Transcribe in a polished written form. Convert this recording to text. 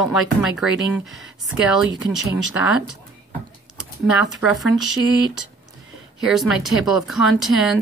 Don't like my grading scale, you can change that. Math reference sheet. Here's my table of contents.